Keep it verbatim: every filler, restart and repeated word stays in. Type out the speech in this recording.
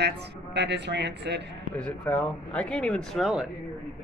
That's, that is rancid. Is it foul? I can't even smell it.